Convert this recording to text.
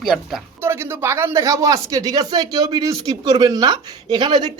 পেয়ারটা। তোরা কিন্তু বাগান দেখাবো আজকে, ঠিক আছে? কেউ ভিডিও স্কিপ করবেন না। এখানে দেখতে।